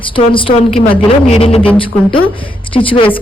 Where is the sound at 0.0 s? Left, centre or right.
Left.